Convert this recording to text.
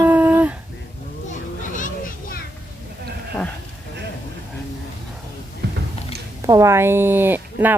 ค่ะ เพราะว่าไอ้น้